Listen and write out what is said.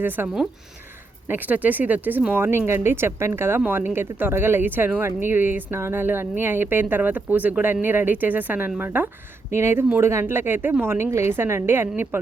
చేసేసాము. నెక్స్ట్ వచ్చేసి ఇది వచ్చేసి మార్నింగ్ అండి. చెప్పాను కదా మార్నింగ్ అయితే త్వరగా లేచాను. అన్నీ స్నానాలు అన్నీ అయిపోయిన తర్వాత పూజకు కూడా అన్నీ రెడీ చేసేసాను అనమాట. నేనైతే 3 గంటలకైతే మార్నింగ్ లేసానండి. అన్ని.